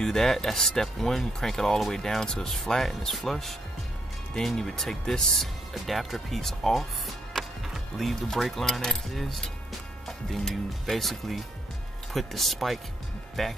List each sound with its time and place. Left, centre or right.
0.0 s speech: centre
7.3 s music: centre
8.3 s speech: centre